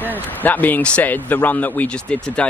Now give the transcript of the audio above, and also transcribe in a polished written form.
That being said, the run that we just did today